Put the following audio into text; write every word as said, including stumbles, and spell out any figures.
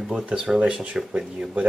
Reboot this relationship with you, but